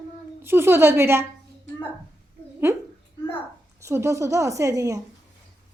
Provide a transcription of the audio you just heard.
શું શોધો છો બેટા? હમ, શોધો શોધો, હશે જ અહીંયા.